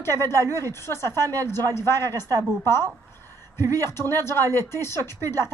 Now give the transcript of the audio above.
Qui avait de l'allure et tout ça, sa femme, elle, durant l'hiver, elle restait à Beauport. Puis lui, il retournait durant l'été s'occuper de la